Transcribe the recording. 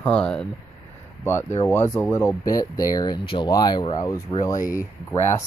ton, but there was a little bit there in July where I was really grass